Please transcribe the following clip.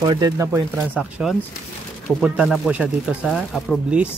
Recorded na po yung transactions. Pupunta na po siya dito sa approved list.